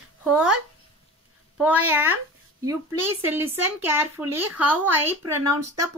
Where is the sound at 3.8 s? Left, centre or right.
Centre.